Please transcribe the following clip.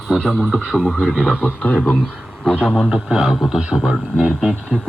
পূজা মণ্ডপ সমূহের নিরাপত্তা এবং পূজা মণ্ডপে আগত সবার নির্বিঘ্নে।